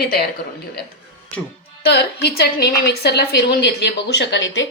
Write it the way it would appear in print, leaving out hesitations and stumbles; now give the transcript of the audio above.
तयार करून घेऊयात. Two. तर ही चटणी मी मिक्सरला फिरवून घेतली आहे, बघू शकाल इथे.